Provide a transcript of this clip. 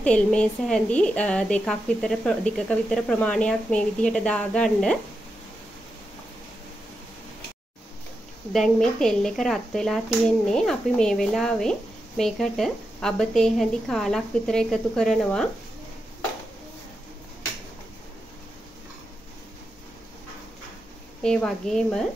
තෙල් මේස හැඳි දෙකක් විතර දිගක විතර ප්‍රමාණයක් මේ විදිහට දාගන්න. දැන් මේ තෙල් එක රත් වෙලා තියෙන්නේ. අපි මේ වෙලාවේ මේකට අබ තේ හැඳි කාලක් විතර එකතු කරනවා. ඒ වගේම